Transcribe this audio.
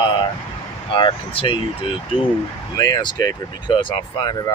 I continue to do landscaping, because I'm finding